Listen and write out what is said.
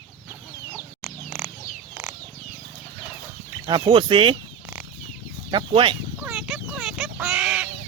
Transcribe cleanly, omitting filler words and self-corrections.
อ่ะ พูดสิ กับกล้วย